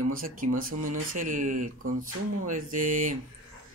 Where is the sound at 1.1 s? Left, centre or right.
Right.